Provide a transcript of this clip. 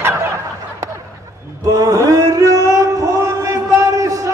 बाहरो फूल।